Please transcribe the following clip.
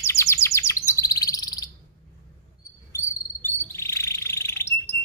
(no speech)